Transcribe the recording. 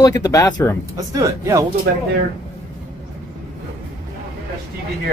Look at the bathroom. Let's do it. Yeah, we'll go back there. TV here.